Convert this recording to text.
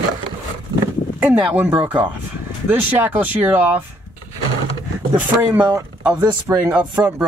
And that one broke off. This shackle sheared off. The frame mount of this spring up front broke.